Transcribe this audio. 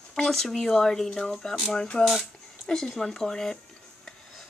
Most of you already know about Minecraft. This is 1.8.